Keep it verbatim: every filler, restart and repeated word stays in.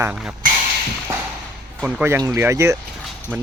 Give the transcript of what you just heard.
นะครับ คนก็ยังเหลือเยอะเหมือน